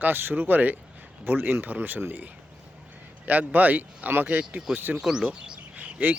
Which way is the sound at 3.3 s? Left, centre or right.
Right.